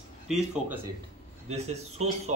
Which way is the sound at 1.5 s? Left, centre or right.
Right.